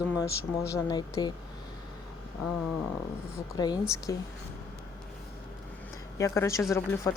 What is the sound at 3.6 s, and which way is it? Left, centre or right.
Speech, centre.